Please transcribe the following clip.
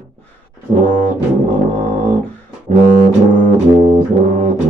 (no speech)